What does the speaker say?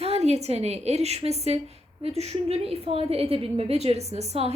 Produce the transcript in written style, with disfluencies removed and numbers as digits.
Yeteneğe erişmesi ve düşündüğünü ifade edebilme becerisine sahip.